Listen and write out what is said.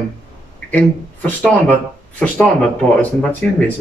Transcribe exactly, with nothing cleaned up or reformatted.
En verstaan wat verstaan wat pa is en wat seun wees.